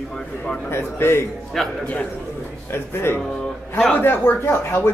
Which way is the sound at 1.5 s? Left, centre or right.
Centre.